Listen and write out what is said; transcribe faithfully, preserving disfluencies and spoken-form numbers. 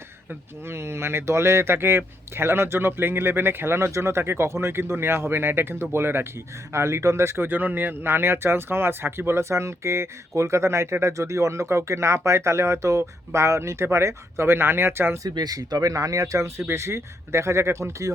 মানে দলে তাকে খেলানোর জন্য, প্লেইং ইলেভেনে খেলানোর জন্য তাকে কখনোই কিন্তু নেওয়া হবে না, এটা কিন্তু বলে রাখি। আর লিটন দাসকে ওই জন্য না নেওয়ার চান্স কম। আর সাকিব আল হাসানকে কলকাতা নাইট রাইডার যদি অন্য কাউকে না পায় তাহলে হয়তো বা নিতে পারে, তবে না নেওয়ার চান্সই বেশি, তবে না নেওয়ার চান্সই বেশি। দেখা যাক এখন কী।